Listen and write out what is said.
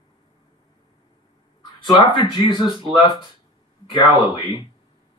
So after Jesus left Galilee,